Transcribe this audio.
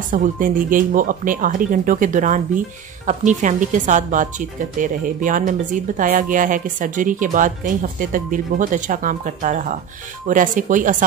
सहूलतें दी गई। वो अपने आखिरी घंटों के दौरान भी अपनी फैमिली के साथ बातचीत करते रहे। बयान में मजीद बताया गया है कि सर्जरी के बाद कई हफ्ते तक दिल बहुत अच्छा काम करता रहा और ऐसे कोई।